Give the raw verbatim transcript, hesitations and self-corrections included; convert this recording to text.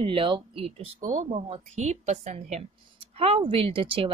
Love it, उसको बहुत ही पसंद है। How will the.